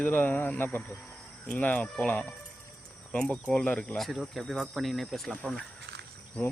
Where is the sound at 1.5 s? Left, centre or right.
Left.